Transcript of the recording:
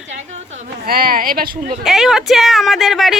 হ্যাঁ, এবার সুন্দর। এই হচ্ছে আমাদের বাড়ি।